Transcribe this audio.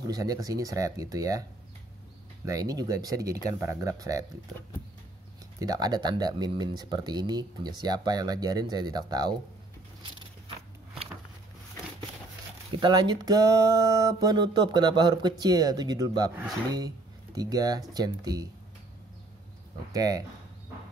Tulisannya ke sini seret gitu ya. Nah, ini juga bisa dijadikan paragraf seret gitu. Tidak ada tanda min-min seperti ini, punya siapa yang ngajarin saya tidak tahu. Kita lanjut ke penutup. Kenapa huruf kecil? Itu judul bab. Di sini 3 cm. Oke.